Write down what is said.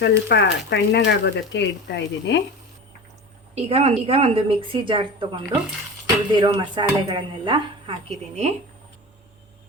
ಸ್ವಲ್ಪ ತಣ್ಣಗಾಗೋದಕ್ಕೆ ಇಡ್ತಾ ಇದ್ದೀನಿ. ಈಗ ಒಂದು ಮಿಕ್ಸಿ ಜಾರ್ ತೊಗೊಂಡು ಹುರಿದಿರೋ ಮಸಾಲೆಗಳನ್ನೆಲ್ಲ ಹಾಕಿದ್ದೀನಿ.